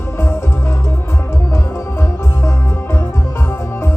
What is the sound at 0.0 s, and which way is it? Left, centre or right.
Music, left.